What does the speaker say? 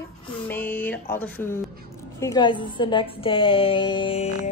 Made all the food. Hey guys, it's the next day.